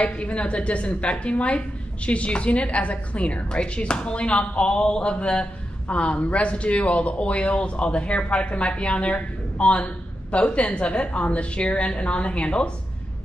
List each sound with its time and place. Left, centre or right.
0.0 s a woman's voice: left